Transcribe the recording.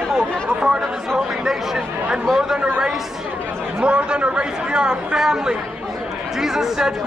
A part of his holy nation, and more than a race, more than a race, we are a family. Jesus said,